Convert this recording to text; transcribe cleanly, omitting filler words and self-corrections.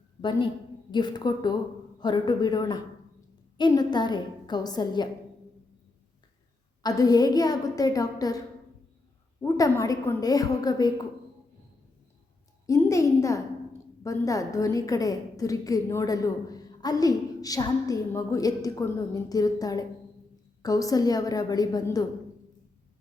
ಬನ್ನಿ, ಗಿಫ್ಟ್ ಕೊಟ್ಟು ಹೊರಟು ಬಿಡೋಣ ಎನ್ನುತ್ತಾರೆ ಕೌಸಲ್ಯ. ಅದು ಹೇಗೆ ಆಗುತ್ತೆ ಡಾಕ್ಟರ್, ಊಟ ಮಾಡಿಕೊಂಡೇ ಹೋಗಬೇಕು. ಹಿಂದೆಯಿಂದ ಬಂದ ಧ್ವನಿ ಕಡೆ ತಿರುಗಿ ನೋಡಲು ಅಲ್ಲಿ ಶಾಂತಿ ಮಗು ಎತ್ತಿಕೊಂಡು ನಿಂತಿರುತ್ತಾಳೆ. ಕೌಸಲ್ಯ ಅವರ ಬಳಿ ಬಂದು.